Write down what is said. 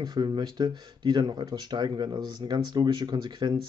Füllen möchte, die dann noch etwas steigen werden. Also es ist eine ganz logische Konsequenz.